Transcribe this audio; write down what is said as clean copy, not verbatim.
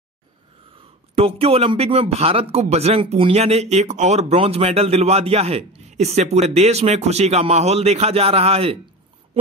Tokyo Olympic में भारत को बजरंग पूनिया ने एक और ब्रॉन्ज मेडल दिलवा दिया है। इससे पूरे देश में खुशी का माहौल देखा जा रहा है।